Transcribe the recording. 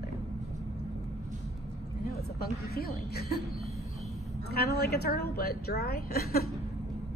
I know, it's a funky feeling. It's kind of like a turtle, but dry.